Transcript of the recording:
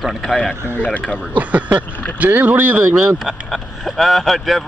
On a kayak, then we got it covered. James, what do you think, man? Definitely.